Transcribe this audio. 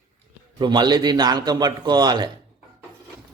ఇప్పుడు మళ్ళీ దీన్ని ఆనకం పట్టుకోవాలి.